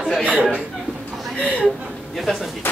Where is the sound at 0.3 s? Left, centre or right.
Right.